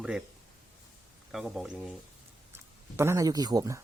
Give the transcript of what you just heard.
เร็จเขาก็บอกอย่างนี้ ตอนนั้นอายุกี่ขวบนะ